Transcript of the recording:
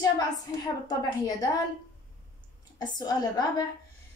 الإجابة الصحيحة بالطبع هي دال. السؤال الرابع.